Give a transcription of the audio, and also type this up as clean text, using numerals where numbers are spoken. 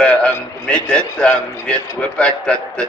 Met dit, weet, hoop ek dat dit